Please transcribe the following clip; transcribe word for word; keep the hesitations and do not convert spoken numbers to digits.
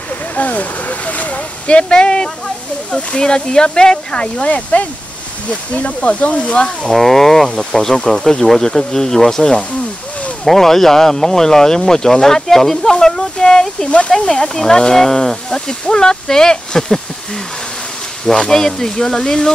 Ừ. Chế bé tụi chị là chỉ do bé thả vô này bé việc gì nó bỏ rong vô. Ồ, là bỏ rong cái cái vô chứ cái gì vô sao nhỉ? Món lại giờ, món lại là nhưng mà cho lại cho. Tiền không là lu chế, chỉ mua tên mẹ thì lo chế, nó chỉ bút lo chế. Chế giờ tụi vô là lên lu.